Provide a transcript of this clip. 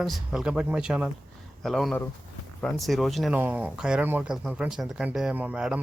Friends, welcome back my channel. ఎలా ఉన్నారు friends? ఈరోజు నేను ఖైరాన్ మాల్కి వెళ్తున్నాను ఫ్రెండ్స్. ఎందుకంటే మా మేడం